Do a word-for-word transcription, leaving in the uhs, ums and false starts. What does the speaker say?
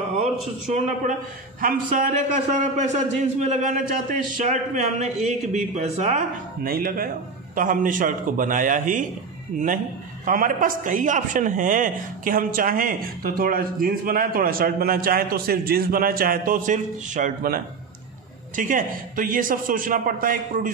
और छोड़ना पड़ा। हम सारे का सारा पैसा जीन्स में लगाना चाहते हैं, शर्ट में हमने एक भी पैसा नहीं लगाया, तो हमने शर्ट को बनाया ही नहीं। तो हमारे पास कई ऑप्शन हैं कि हम चाहें तो थोड़ा जीन्स बनाएं, थोड़ा शर्ट बनाएं, चाहे तो सिर्फ जीन्स बनाएं, चाहे तो सिर्फ शर्ट बनाएं, ठीक है। तो ये सब सोचना पड़ता है एक प्रोड्यूसर।